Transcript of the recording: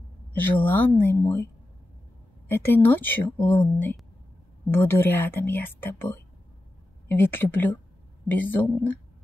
Желанный мой, этой ночью лунной буду рядом я с тобой, ведь люблю безумно.